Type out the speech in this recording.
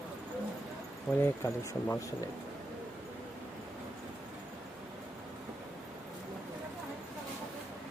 অনেক কালেকশন মার্শালের।